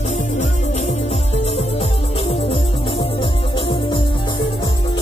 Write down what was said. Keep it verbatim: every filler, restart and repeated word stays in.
(no speech)